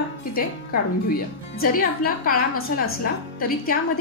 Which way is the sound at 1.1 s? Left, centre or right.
Left.